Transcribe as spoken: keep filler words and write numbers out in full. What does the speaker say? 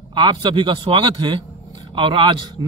आप सभी का स्वागत है। और आज।